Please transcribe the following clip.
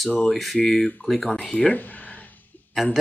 So if you click on here, and